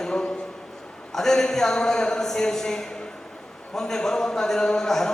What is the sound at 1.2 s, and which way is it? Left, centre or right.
A man's voice, centre.